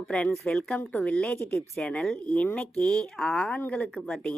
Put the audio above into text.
Friends, welcome to village tips channel. இன்னைக்கு ஆண்களுக்கு பார்த்தீங்கன்னா